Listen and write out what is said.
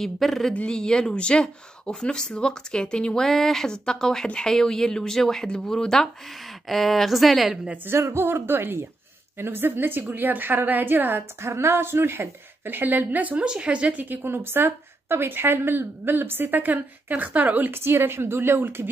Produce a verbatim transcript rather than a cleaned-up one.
كيبرد ليا الوجه وفي نفس الوقت كيعطيني واحد الطاقة، واحد الحيوية للوجه، واحد البرودة. آه غزاله البنات، جربوه وردوا عليا، لأنه بزاف البنات يقول لي هاد الحرارة هادي راه تقهرنا، شنو الحل؟ فالحل البنات هما شي حاجات اللي كيكونوا بساط بطبيعة الحال، من من البسيطة كان كنخترعوا الكثيرة الحمد لله والكبير.